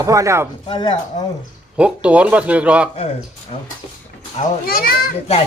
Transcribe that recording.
พอแล้ว พอแล้วเอา หกตัวมันบ่ถืกดอก เออ เอา เอา ได้